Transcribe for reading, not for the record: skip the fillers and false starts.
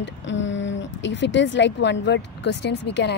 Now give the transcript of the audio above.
If it is like one word questions, we can